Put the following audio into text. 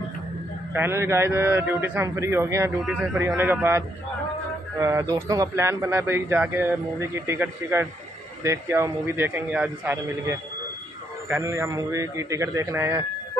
Finally guys duty से हम free हो गए हैं। ड्यूटी से फ्री होने के बाद दोस्तों का प्लान बना भाई जाके मूवी की टिकट शिकट देख के आओ, मूवी देखेंगे आज सारे मिल के। फाइनली हम मूवी की टिकट देखने आए हैं।